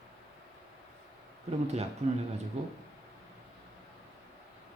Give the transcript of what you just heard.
그러면 또 약분을 해가지고.